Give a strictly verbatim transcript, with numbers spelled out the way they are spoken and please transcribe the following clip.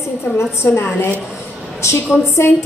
Internazionale ci consente.